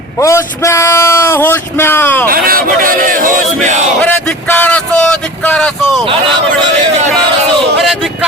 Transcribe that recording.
होश में आओ, होश में आओ. नाना पटोले, होश में आओ. अरे धिक्कार असो, धिक्कार असो. नाना पटोले, धिक्कार असो. अरे धिक्कार.